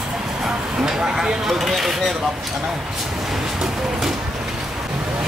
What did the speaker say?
ដូចគ្នាត្រឡប់អាហ្នឹង។